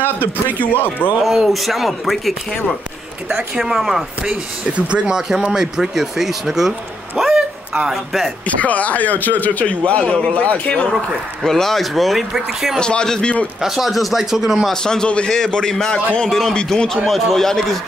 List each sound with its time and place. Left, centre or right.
0.0 s speech: right
0.6 s speech: left
1.2 s speech: centre
3.5 s speech: centre
4.3 s speech: right; by 8.3 s centre
8.5 s a man's voice: left
11.4 s speech: centre
12.7 s a man's voice: centre
13.6 s speech: centre
14.7 s a man's voice: centre